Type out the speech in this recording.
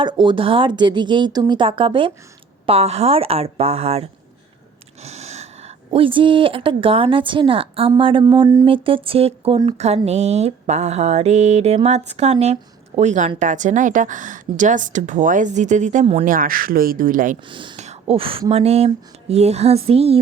ওধার যেদিকেই তুমি তাকাবে পাহাড় আর পাহাড়। ওই যে একটা গান আছে না, আমার মন মেতেছে কোনখানে পাহাড়ের মাঝখানে, ওই গানটা আছে না, এটা জাস্ট ভয়েস দিতে দিতে মনে আসলো এই দুই লাইন। উফ, মানে ইয়ে হাসি।